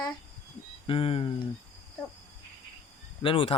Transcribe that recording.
อืม แล้วหนูท